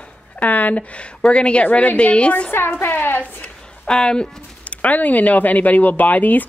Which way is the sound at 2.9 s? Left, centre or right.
Left.